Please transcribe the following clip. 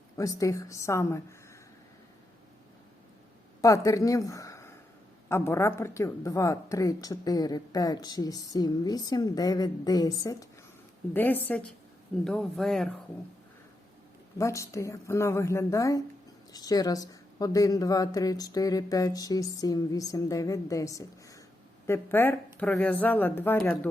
Ось тих саме паттернів або рапортів 2, 3, 4, 5, 6, 7, 8, 9, 10. 10 до верху. Бачите, як вона виглядає? Ще раз: 1, 2, 3, 4, 5, 6, 7, 8, 9, 10. Тепер пров'язала два рядочки.